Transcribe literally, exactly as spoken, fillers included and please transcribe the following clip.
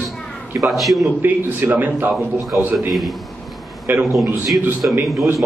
Que batiam no peito e se lamentavam por causa dele. Eram conduzidos também dois